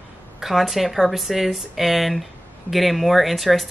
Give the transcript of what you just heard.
Content purposes and getting more interesting.